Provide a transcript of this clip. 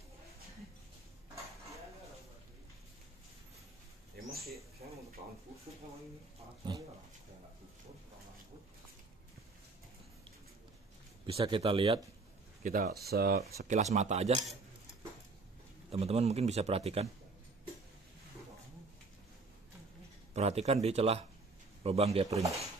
Emang sih saya mau tahun kusut sama ini. Bisa kita lihat, kita sekilas mata aja. Teman-teman mungkin bisa perhatikan. Perhatikan di celah lubang gap ring.